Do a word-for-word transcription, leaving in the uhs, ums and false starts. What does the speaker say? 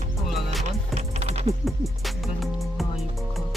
Wala na naman. Galing mo, hayop ka.